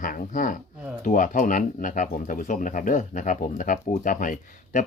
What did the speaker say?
หาง 5 ตัวเท่านั้นนะครับผมท่านผู้ชมนะครับเด้อนะครับผมนะครับปูจับให้แต่